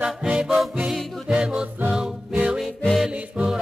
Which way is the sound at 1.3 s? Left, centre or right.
Centre.